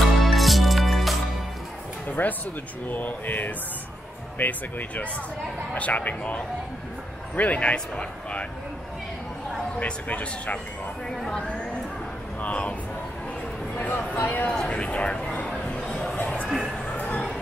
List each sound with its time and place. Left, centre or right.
0.0 s music: centre
2.0 s a sound: left
2.9 s speech: left
10.0 s speech: left
12.4 s speech: left
13.7 s speech: left
14.5 s speech: left
15.3 s a sound: centre
16.9 s a sound: left